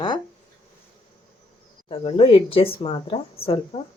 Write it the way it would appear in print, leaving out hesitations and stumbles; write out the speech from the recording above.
ತಗೊಂಡು ಎಡ್ಜಸ್ ಮಾತ್ರ ಸ್ವಲ್ಪ.